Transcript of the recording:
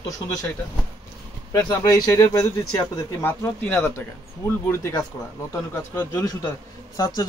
তো সুন্দর শাড়িটা ফ্রেন্ডস, আমরা এই শাড়িটার প্রাইস দিচ্ছি আপনাদেরকে মাত্র 3000 টাকা। ফুল বডিতে কাজ করা, লতানো কাজ করা, জরি সুতা সাচ্চা।